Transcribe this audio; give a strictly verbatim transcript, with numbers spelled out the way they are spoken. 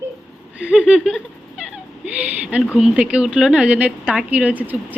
আর ঘুম থেকে উঠলো না, ওই জন্য তাকিয়ে রয়েছে চুপচাপ।